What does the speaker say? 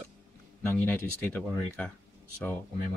ng United States of America. So, kung may